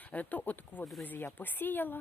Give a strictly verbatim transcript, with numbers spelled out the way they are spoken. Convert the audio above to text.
Е, То от, друзі, я посіяла.